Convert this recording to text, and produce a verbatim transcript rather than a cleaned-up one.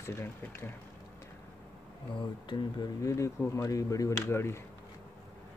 Accident करते हैं। और इतनी प्यारी, ये देखो हमारी बड़ी वाली गाड़ी।